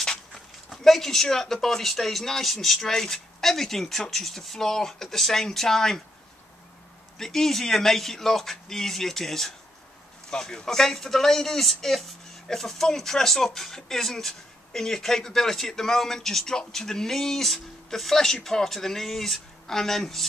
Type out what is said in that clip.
Making sure that the body stays nice and straight, everything touches the floor at the same time. The easier you make it look, the easier it is. Fabulous. Okay, for the ladies, if a full press up isn't in your capability at the moment, just drop to the knees, the fleshy part of the knees, and then